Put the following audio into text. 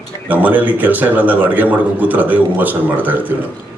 ನಮ್ಮ ಮನೇಲಿ ಕೆಲಸ ಇಲ್ಲ ಅಂದಾಗ ಅಡುಗೆ ಮಾಡ್ಕೊಂಡು ಕೂತ್ರೆ ಅದೇ ಹುಮ್ಮಸ್ಸಲ್ಲಿ ಮಾಡ್ತಾ ಇರ್ತೀವಿ ನಾವು.